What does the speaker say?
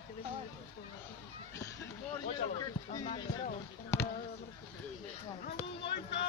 Znovu Vojto!